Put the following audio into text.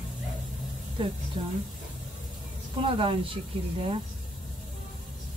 Döktüm. Buna da aynı şekilde.